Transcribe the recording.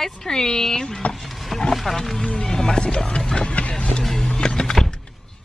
Ice cream. Hold on. Put my seatbelt on.